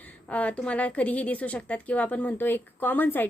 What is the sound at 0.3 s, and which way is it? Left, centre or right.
A woman's voice, left.